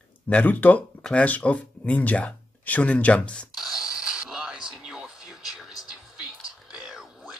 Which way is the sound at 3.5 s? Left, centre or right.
Centre.